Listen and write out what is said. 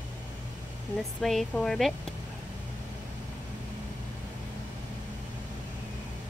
And this way for a bit.